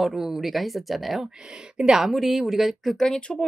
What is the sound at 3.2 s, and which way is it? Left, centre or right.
Speech, centre.